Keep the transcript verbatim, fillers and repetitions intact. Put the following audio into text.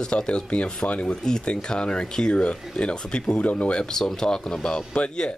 Just thought they was being funny with Ethan, Connor, and Kira. You know, for people who don't know what episode I'm talking about. But yeah.